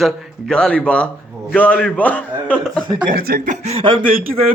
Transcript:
Galiba. Galiba. Evet gerçekten. Hem de iki tane.